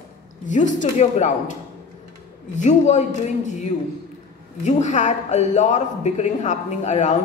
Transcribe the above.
You stood your ground. You were doing you. You had a lot of bickering happening around.